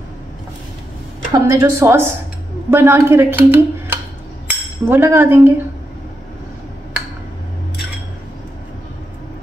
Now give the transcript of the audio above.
हमने जो सॉस बना के रखी थी वो लगा देंगे।